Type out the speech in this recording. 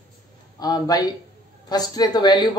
ବାଇ ଫାର୍ଷ୍ଟରେ ତ ଭ୍ୟାଲ୍ୟୁ।